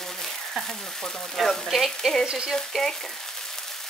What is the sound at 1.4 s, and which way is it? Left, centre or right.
Speech, centre.